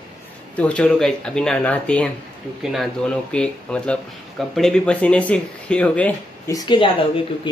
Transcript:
तो चलो गाइस अभी ना नहाते हैं, क्योंकि ना दोनों के मतलब कपड़े भी पसीने से हो गए, इसके ज़्यादा हो गए क्योंकि।